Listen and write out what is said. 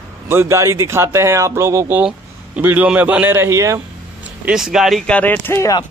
गाड़ी दिखाते हैं आप लोगों को, वीडियो में बने रहिए। इस गाड़ी का रेट है आप।